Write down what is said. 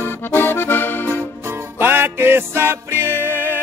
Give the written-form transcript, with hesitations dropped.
Pa' que se.